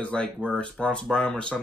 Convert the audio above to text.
Like we're sponsored by them or something.